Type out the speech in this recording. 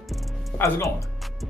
How's it going?